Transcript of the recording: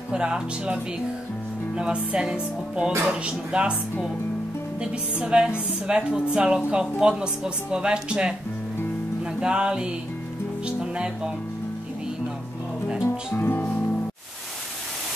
Koračila bih na vaseljinsku pozorišnu dasku, gde bi sve svetlucalo kao podmoskovsko veče na galiji što nebom i vinom teče.